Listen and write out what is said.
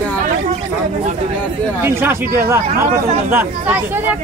380 টাকা, যা, আর কত যা।